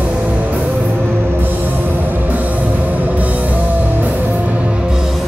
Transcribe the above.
(no speech)